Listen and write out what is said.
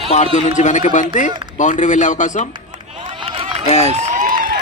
పార్థు నుంచి వెనక్కి బంతి, బౌండరీ వెళ్ళే అవకాశం. ఎస్.